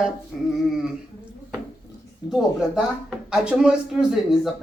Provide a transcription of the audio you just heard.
Добре, да? А чому ексклюзивність?